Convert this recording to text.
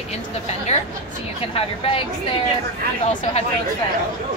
Into the fender, so you can have your bags there. We've also had folks that